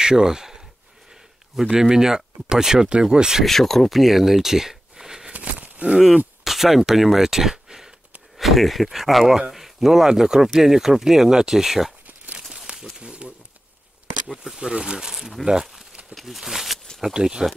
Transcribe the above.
Еще вы для меня почетный гость, еще крупнее найти. Ну, сами понимаете. А, вот. Ну ладно, крупнее, не крупнее, нате еще. Вот такой размер. Да. Отлично. Отлично.